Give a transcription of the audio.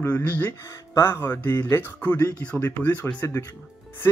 Liés par des lettres codées qui sont déposées sur les scènes de crime.